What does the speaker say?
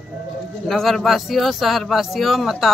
नगरवासियों, शहरवासियों, माता।